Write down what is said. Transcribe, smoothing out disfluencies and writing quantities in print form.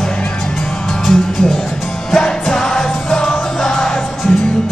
You can cut ties with all the lies that you.